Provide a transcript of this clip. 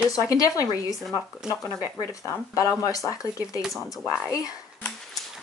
So I can definitely reuse them. I'm not going to get rid of them, but I'll most likely give these ones away.